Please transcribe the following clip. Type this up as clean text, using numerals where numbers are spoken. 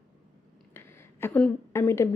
এখন আমি এটা।